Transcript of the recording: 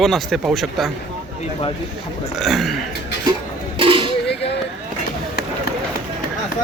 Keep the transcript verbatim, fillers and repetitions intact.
कोण असते पाहू शकता.